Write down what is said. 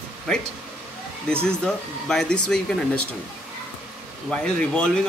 Right? This is the, by this way you can understand. While revolving